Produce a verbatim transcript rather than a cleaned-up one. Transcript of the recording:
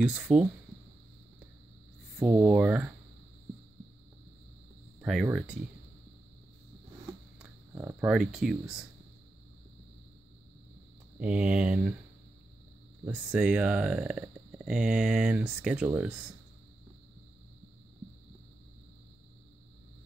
Useful for priority, uh, priority queues, and let's say uh, and schedulers.